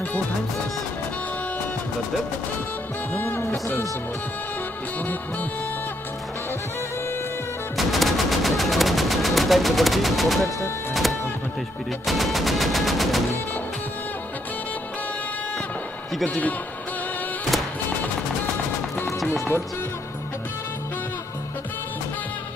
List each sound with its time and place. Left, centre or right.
3.1 s music: left
7.7 s gunshot: centre
10.9 s music: centre
12.1 s machine gun: centre
16.3 s a man's voice: left